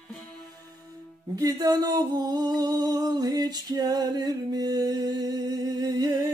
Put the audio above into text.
Giden oğul hiç gelir mi?